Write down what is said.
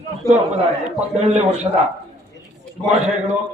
ಹುಟ್ಟುಹಬ್ಬದ 77ನೇ ವರ್ಷದ ಶುಭಾಶಯಗಳು.